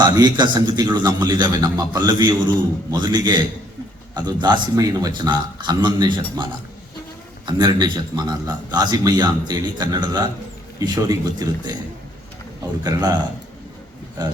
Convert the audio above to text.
ಅನೇಕ ಸಂಗತಿಗಳು ನಮ್ಮಲ್ಲಿದ್ದಾವೆ. ನಮ್ಮ ಪಲ್ಲವಿಯವರು ಮೊದಲಿಗೆ ಅದು ದಾಸಿಮಯ್ಯನ ವಚನ, 11ನೇ ಶತಮಾನ, 12ನೇ ಶತಮಾನ ಅಲ್ಲ. ದಾಸಿಮಯ್ಯ ಅಂತೇಳಿ ಕನ್ನಡದ ಕಿಶೋರಿಗೆ ಗೊತ್ತಿರುತ್ತೆ. ಅವರು ಕನ್ನಡ.